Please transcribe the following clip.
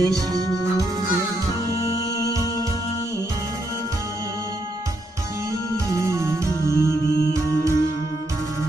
想。